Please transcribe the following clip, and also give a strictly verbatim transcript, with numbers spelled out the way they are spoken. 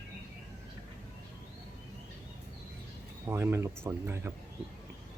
พอให้มันหลบฝนได้ครับ